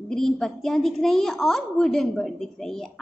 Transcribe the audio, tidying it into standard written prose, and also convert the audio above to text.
Green पत्तियां दिख रही हैं और वुडन बर्ड दिख रही है।